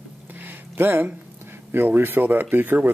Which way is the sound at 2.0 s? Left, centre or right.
Right.